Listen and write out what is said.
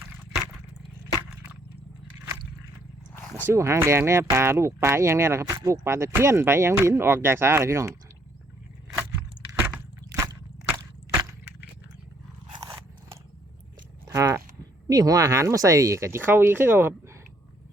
ปลาซิวหางแดงแน่ปลาลูกปลาเอียงแน่ละครับลูกปลาตะเพียนปลาเอียงหินออกจากสาเลยพี่น้อง ถ้ามีหัวอาหารมาใส่อีกก็จะเข้าอีกคือเก่าครับ